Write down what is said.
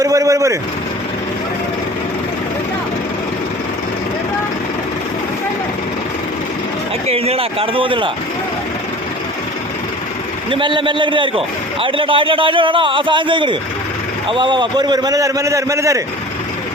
പോര് പോര് പോര്. അത് കഴിഞ്ഞടാ, കടന്നു പോകുന്നില്ലടാ. ഇനി മെല്ലെ മെല്ലെ ഇങ്ങോട്ട് ആയിരിക്കോ. ആയിട്ടില്ലടാ, ആയിട്ടില്ലടാ, ആയിട്ടില്ലടാ. ആ സാധനം ചോദിക്കട്. ആ വാ വാ വാ, പോര് പോര്, മെല്ലെ തരും, മെല്ലെ തരും, മെല്ലെ തരും.